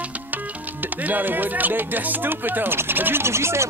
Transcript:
No, they wouldn't. That's stupid though. If you said.